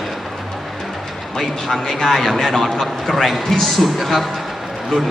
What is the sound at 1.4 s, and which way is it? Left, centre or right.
Speech, centre.